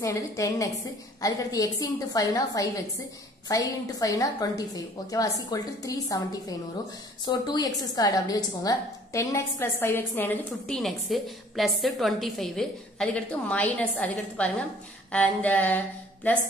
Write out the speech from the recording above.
என்னது? 10x. அதுக்கடுத்து X into ஃபைவ்னா 5x, 5 into ஃபைவ்னா 25, ஓகேவா? Equal to 375 வரும். So 2x square அப்படியே வச்சுக்கோங்க. 10x plus 5x என்னது? 15x plus 25. அதுக்கடுத்து மைனஸ், அதுக்கடுத்து பாருங்க, அந்த பிளஸ்.